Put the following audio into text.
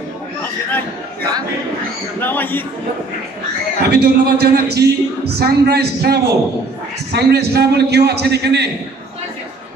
আমি ধন্যবাদ জানাচ্ছি sunrise travel. Sunrise travel কেউ আছেন এখানে?